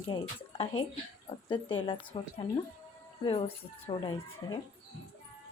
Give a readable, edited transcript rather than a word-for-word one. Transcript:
घ्यायचं आहे. फक्त तेलात सोडताना व्यवस्थित सोडायचं आहे.